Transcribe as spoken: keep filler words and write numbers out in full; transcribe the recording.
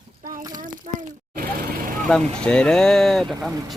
Bằng chế đấy, được ăn.